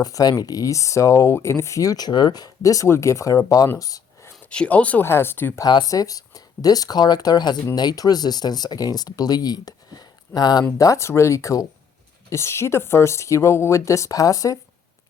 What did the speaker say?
Family, so in future this will give her a bonus. She also has two passives. This character has innate resistance against bleed. That's really cool. Is she the first hero with this passive?